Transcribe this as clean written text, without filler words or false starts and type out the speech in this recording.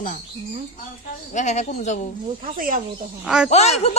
না, একা একা কোন যাবো? খাসে যাবো তখন। ওই।